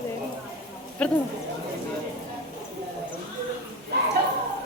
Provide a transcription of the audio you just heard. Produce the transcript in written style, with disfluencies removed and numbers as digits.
ഇപ്പുറത്ത്.